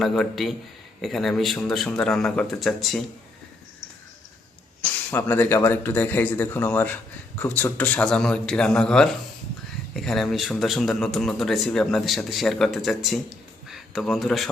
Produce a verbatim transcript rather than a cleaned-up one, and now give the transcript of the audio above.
রান্নাঘরটি। এখানে আমি সুন্দর সুন্দর রান্না করতে চাচ্ছি। আপনাদেরকে আবার একটু দেখাই যে দেখুন, আমার খুব ছোট্ট সাজানো একটি রান্নাঘর। এখানে আমি সুন্দর সুন্দর নতুন নতুন রেসিপি আপনাদের সাথে শেয়ার করতে চাচ্ছি। তো বন্ধুরা।